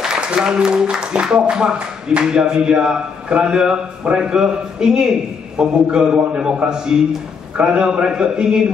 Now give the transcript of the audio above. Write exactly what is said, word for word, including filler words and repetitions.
Selalu ditohmah di media-media kerana mereka ingin membuka ruang demokrasi, kerana mereka ingin.